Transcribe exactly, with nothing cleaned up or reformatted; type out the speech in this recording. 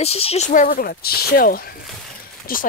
This is just where we're gonna chill. Just like.